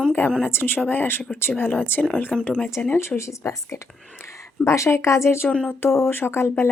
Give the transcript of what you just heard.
কেমন আছেন সবাই? আশা করছি ভালো আছেন। Welcome to my channel Shashi's basket. বাসায় কাজের জন্য তো সকালবেলা।